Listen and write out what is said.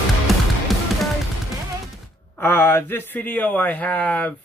This video I have